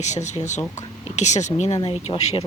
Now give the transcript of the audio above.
Зв'язок, якась зміна навіть в вашій.